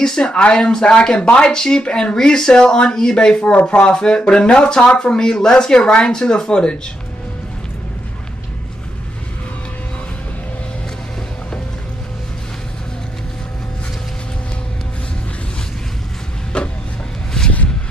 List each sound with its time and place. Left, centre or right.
0.0 s speech: centre
2.2 s speech: centre
16.5 s a sound: left